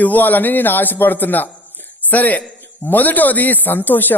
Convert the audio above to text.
ఇవ్వాలని నేను ఆశపడుతున్నా. సరే, మొదటోది సంతోషం.